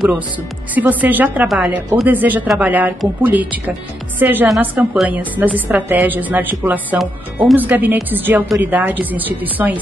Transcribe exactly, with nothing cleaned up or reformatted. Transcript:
Grosso. Se você já trabalha ou deseja trabalhar com política, seja nas campanhas, nas estratégias, na articulação ou nos gabinetes de autoridades e instituições,